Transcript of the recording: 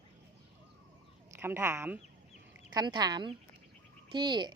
คำถาม ที่